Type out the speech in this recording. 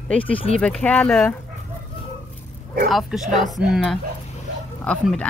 Richtig liebe Kerle, aufgeschlossen, offen mit